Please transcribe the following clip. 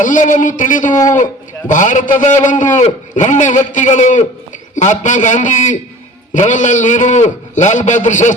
ಎಲ್ಲವನ್ನು ತಿಳಿದು ಭಾರತದ ಒಂದು ಗಣ್ಯ ವ್ಯಕ್ತಿಗಳು ಮಹಾತ್ಮ ಗಾಂಧಿ, ಜವಾಹರ್ಲಾಲ್ ನೆಹರು, ಲಾಲ್ ಬಹದ್ದೂರ್.